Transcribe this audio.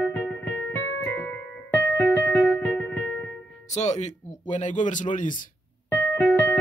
So when I go very slowly is.